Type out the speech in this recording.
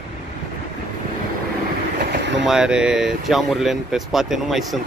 Nu mai are geamurile pe spate, nu mai sunt.